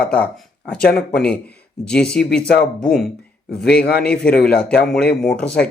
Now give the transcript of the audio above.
आता अचानकपणे JCBचा बूम वेगाने फिरविला. त्यामुळे मोटरसायकल.